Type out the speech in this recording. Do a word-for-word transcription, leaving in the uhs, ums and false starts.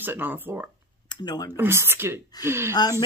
Sitting on the floor. No, I'm not. I'm just kidding. Uh,